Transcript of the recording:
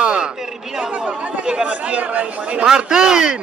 Terminado, llega a la tierra de manera. Martín.